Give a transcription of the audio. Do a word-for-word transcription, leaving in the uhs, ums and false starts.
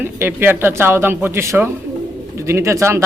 এই পেয়ারটা চাওয়া দাম পঁচিশশো, যদি নিতে চান।